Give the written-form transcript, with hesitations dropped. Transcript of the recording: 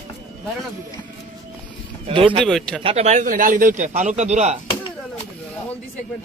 দৌড় দিব এটা। সাপটা বাইরে তো ডালি দেউতে ফানুকটা দূরা।